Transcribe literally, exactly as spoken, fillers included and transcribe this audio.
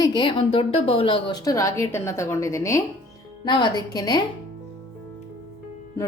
ಹೀಗೆ ಒಂದು ದೊಡ್ಡ ಬೌಲ್ ಆಗುವಷ್ಟು ರಾಗಿ ಹಿಟ್ಟನ್ನು ತಗೊಂಡಿದ್ದೀನಿ. ನಾವು ಅದಕ್ಕೇ.